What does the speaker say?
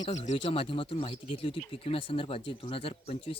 एका व्हिडिओच्या माध्यमातून माहिती घेतली होती पीक विम्यासंदर्भात, जे 2025.